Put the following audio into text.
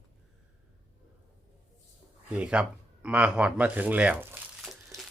นี่ครับ มาหอดมาถึงแล้ว